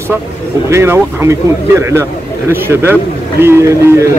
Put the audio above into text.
وبغينا وقعهم يكون كبير على الشباب.